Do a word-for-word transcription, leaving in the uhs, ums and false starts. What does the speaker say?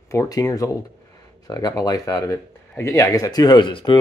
fourteen years old. So I got my life out of it. I get, yeah, I guess I have two hoses. Boom.